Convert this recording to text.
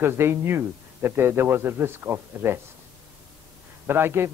Because they knew that there was a risk of arrest. But I gave